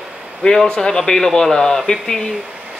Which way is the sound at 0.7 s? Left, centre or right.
Centre.